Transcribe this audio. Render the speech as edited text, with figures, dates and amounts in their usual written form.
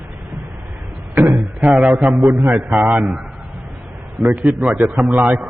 ถ้าเราทำบุญให้ทาน โดยคิดว่าจะทำลาย